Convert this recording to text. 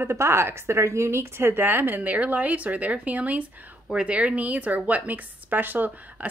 Of the box, that are unique to them and their lives or their families or their needs or what makes special.